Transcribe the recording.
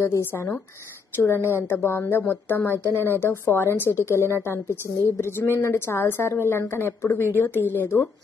తీశాను. చూడండి ఎంత బాగుందో. మొత్తం అయితే నేనైతే ఫారెన్ సిటీకి వెళ్ళినట్టు అనిపించింది. ఈ బ్రిడ్జ్ మీద నుండి చాలాసార్లు వెళ్ళాను కానీ ఎప్పుడు వీడియో తీయలేదు.